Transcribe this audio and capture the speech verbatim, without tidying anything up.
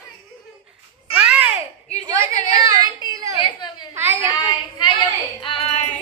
ఆంటీలు. Hi. Hi.